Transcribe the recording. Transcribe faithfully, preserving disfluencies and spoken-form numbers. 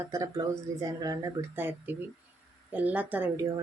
ಥರ ಬ್ಲೌಸ್ ಡಿಸೈನ್ಗಳನ್ನು ಬಿಡ್ತಾ ಇರ್ತೀವಿ. ಎಲ್ಲ ಥರ ವಿಡಿಯೋಗಳನ್ನು.